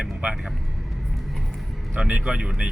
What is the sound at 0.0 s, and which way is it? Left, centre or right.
Vehicle, right.